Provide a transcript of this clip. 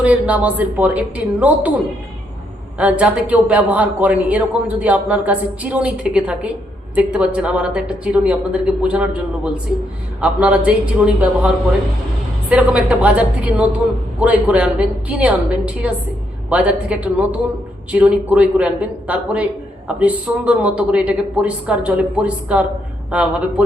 নামাজের পর একটি নতুন, যাতে কেউ ব্যবহার করেনি এরকম যদি আপনার কাছে চিরুনি থেকে থাকে, দেখতে পাচ্ছেন আমার হাতে একটা চিরুনি, আপনাদেরকে বোঝানোর জন্য বলছি, আপনারা যেই চিরুনি ব্যবহার করেন সেরকম একটা বাজার থেকে নতুন ক্রয় করে আনবেন, কিনে আনবেন, ঠিক আছে? বাজার থেকে একটা নতুন চিরুনি ক্রয় করে আনবেন। তারপরে আপনি সুন্দর মতো করে এটাকে পরিষ্কার জলে পরিষ্কার ভাবে।